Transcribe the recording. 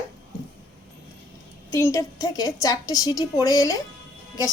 3টে থেকে 4টে সিটি পড়ে এলে গ্যাস।